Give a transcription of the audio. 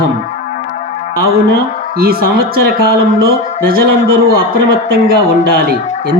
కావున ఈ సంవత్సర కాలంలో ప్రజలందరూ అప్రమత్తంగా ఉండాలి.